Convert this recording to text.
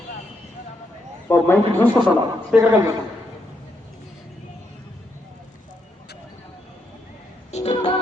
బాబు mic చూసుకుంటున్నాం, speaker చూసుకుంటున్నాం.